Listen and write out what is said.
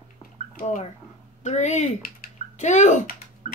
4, 3, 2.